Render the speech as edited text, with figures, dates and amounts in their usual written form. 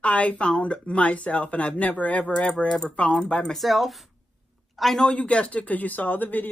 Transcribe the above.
I found myself, and I've never, ever, ever, ever found by myself. I know you guessed it because you saw the video.